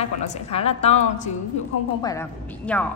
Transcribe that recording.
Của nó sẽ khá là to chứ cũng không phải là bị nhỏ.